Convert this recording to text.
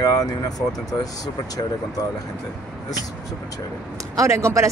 Ni una foto, entonces es súper chévere con toda la gente. Es súper chévere. Ahora, en comparación.